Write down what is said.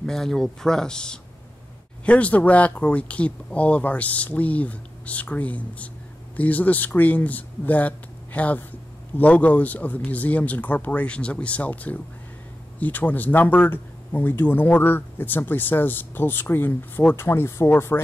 Manual press. Here's the rack where we keep all of our sleeve screens. These are the screens that have logos of the museums and corporations that we sell to. Each one is numbered. When we do an order, it simply says pull screen 424 for